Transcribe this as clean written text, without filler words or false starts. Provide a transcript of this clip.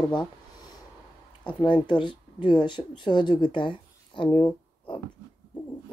করবা। আপনাইনতর সহযোগিতায় আমিও।